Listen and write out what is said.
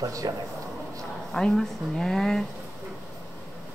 形じゃないかと思います。合いますね。